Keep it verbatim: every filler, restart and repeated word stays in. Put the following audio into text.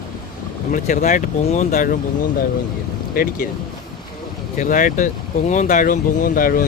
നമ്മൾ ചെറുതായിട്ട് പൊങ്ങും താഴും പൊങ്ങും താഴുകയും ചെയ്യുന്നു. പേടിക്കരുത്. ചെറുതായിട്ട് പൊങ്ങും താഴും പൊങ്ങും താഴുകയും.